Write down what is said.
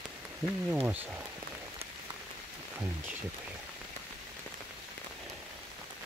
용화사 가는 길이고요.